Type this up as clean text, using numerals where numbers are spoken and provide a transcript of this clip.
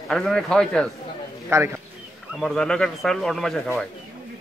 আরেকজনের খাওয়াইতে। কারে? আমার জালকার চাউল অন্য মাসে খাওয়ায়।